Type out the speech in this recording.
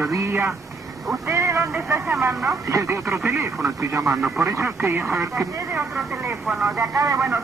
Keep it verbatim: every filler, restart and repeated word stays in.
Mediodía. ¿Usted de dónde está llamando? Yo de otro teléfono estoy llamando, por eso quería saber qué... Usted de otro teléfono, de acá de Buenos